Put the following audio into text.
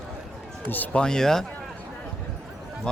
İspanya.